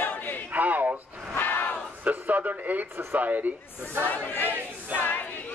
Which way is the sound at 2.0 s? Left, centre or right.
Right.